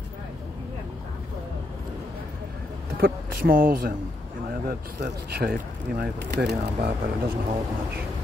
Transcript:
To put smalls in, you know, that's cheap, you know, 39 baht, but it doesn't hold much.